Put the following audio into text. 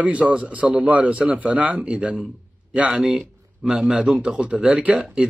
صلى الله عليه وسلم فنعم إذن، يعني ما دمت قلت ذلك.